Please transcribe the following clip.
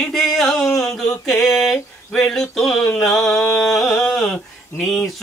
అందుకే వెళుతున్నా నీ.